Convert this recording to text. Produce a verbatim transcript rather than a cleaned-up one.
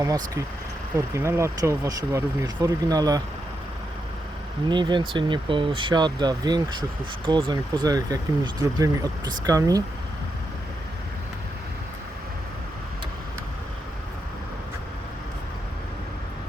Maski w oryginale, czołowa szyba również w oryginale. Mniej więcej nie posiada większych uszkodzeń poza jakimiś drobnymi odpryskami.